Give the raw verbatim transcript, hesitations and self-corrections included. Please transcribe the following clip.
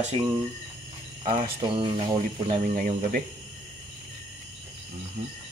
Klaseng ahas tong nahuli po namin ngayong gabi. Mhm.